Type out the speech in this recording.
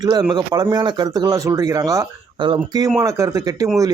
மிக பழமையான கருத்துக்கள்லாம் சொல்லிருக்கிறாங்க. அதில் முக்கியமான கருத்து கெட்டி முதலி.